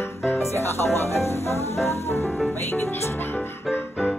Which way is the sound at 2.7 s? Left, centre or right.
Left.